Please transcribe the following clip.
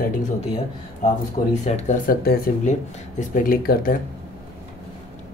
Settings होती है, आप उसको रीसेट कर सकते हैं। सिंपली इस पर क्लिक करते हैं।